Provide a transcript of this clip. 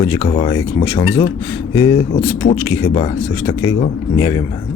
Będzie kawałek mosiądzu? Od spłuczki chyba, coś takiego? Nie wiem.